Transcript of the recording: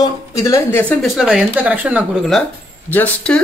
இதில் இந்த எஸ்எம்பிஎஸ்ல வேறு எந்த கனெக்ஷன் நான் கொடுக்கல, ஜஸ்ட்டு.